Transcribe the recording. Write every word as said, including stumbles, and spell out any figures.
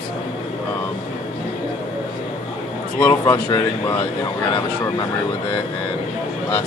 Um, it's a little frustrating, but you know, we gotta have a short memory with it. And last